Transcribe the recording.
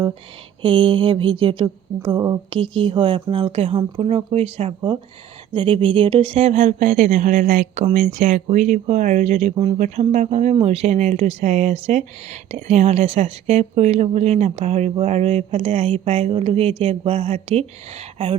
সেয়েহে ভিডিঅ'টো কি কি হয় আপোনালোকে সম্পূৰ্ণকৈ চাব। যদি ভিডিঅ'টো চাই ভাল পায়, তেনেহ'লে like, comment, share কৰি দিব। আৰু যদি পোনপ্ৰথমবাৰৰ বাবে মোৰ চেনেলটো চাই আছে, তেনেহ'লে ছাবস্ক্ৰাইব কৰি ল'বলৈ নাপাহৰিব। আৰু এইফালে আহি পাই গ'লোহি এতিয়া গুৱাহাটী। আৰু।